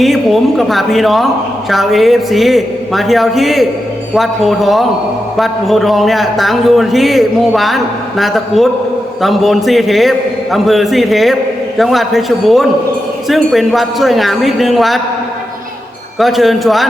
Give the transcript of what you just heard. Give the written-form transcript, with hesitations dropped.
นี้ผมก็พาพี่น้องชาว AFC มาเที่ยวที่วัดโพธิ์ทอง วัดโพธิ์ทองเนี่ยตั้งอยู่ที่หมู่บ้านนาตะกุดตำบลสีเทพอำเภอสีเทพ จังหวัดเพชรบูรณ์ ซึ่งเป็นวัดสวยงามอีกหนึ่งวัด ก็เชิญชวน